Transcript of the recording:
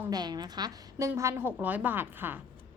องแดงนะคะ 1,600 บาทค่ะ